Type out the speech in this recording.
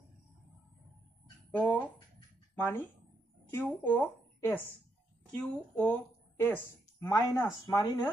O मानि QOS, QOS minus मानिनो।